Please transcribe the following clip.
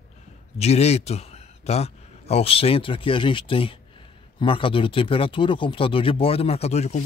Direito, tá? Ao centro aqui a gente tem marcador de temperatura, computador de bordo e marcador de